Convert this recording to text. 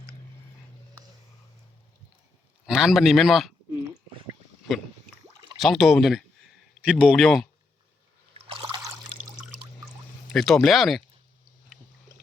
งานบันนี้แม่นบ่ พุ่น สองตัวมันตัวนี้ ติดโบกเดียว ไปต้มแล้วนี่